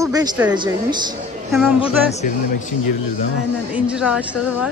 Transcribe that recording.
5 dereceymiş. Hemen burada serinlemek için girilirdi ama. Aynen, incir ağaçları var.